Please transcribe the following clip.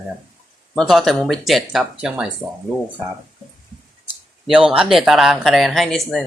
ครับเมืองทองเตะมุมไป7ครับ เชียงใหม่2ลูกครับ เดี๋ยวผมอัปเดตตารางคะแนนให้นิดนึง